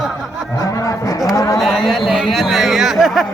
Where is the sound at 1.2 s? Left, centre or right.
Left.